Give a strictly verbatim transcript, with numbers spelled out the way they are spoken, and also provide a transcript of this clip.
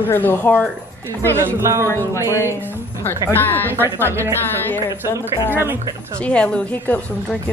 Her little heart. Her little long Her little legs. Her thigh. Her thunder thigh. Yeah, her thunder thigh. She had little hiccups from drinking.